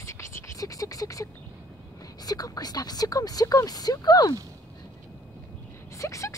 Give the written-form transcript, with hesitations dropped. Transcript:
Soek, soek, soek, soek, soek, soek. Soek hom, Gustav, soek hom, soek hom, soek hom. Soek, soek,